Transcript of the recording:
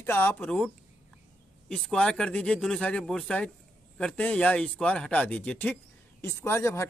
का आप root square कर दीजिए, दोनों side both side करते हैं या स्क्वायर हटा दीजिए। ठीक, स्क्वायर जब हटा।